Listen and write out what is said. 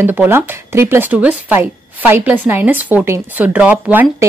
போகலாம். 3 plus 2 is 5. 5 plus 9 is 14. So drop 1.